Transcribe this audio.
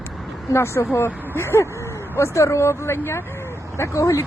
Нашого оздоровлення, такого.